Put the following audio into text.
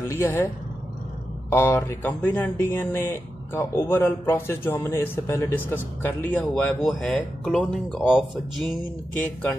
लिया है और रिकॉम्बिनेंट डीएनए का ओवरऑल प्रोसेस जो हमने इससे पहले डिस्कस कर लिया हुआ है वो है cloning of gene के।